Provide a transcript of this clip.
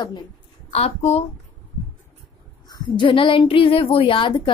में आपको journal entries है वो याद।